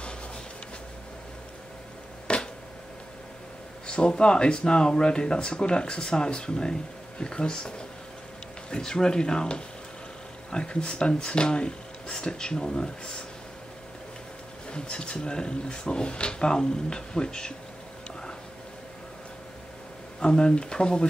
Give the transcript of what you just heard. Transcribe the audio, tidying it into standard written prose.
So that is now ready. That's a good exercise for me because it's ready now. I can spend tonight stitching on this and titivating this little band, which, and then probably